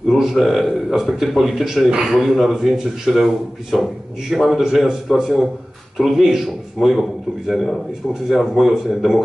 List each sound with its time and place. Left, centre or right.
0.2 s a man's voice: centre
1.9 s speech: right
2.1 s a man's voice: centre